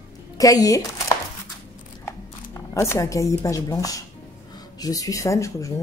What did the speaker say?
Cahier. Ah, c'est un cahier page blanche. Je suis fan, je crois que je vais